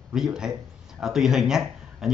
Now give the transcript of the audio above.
Ví dụ thế, tùy hình nhé.